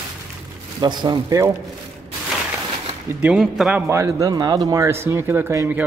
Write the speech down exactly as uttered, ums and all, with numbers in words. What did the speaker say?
Da Sampel. E deu um trabalho danado o Marcinho aqui da K M que